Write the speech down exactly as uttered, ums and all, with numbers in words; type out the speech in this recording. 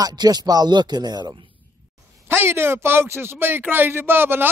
Just by looking at them. How you doing, folks? It's me, Crazy Bubba. Now,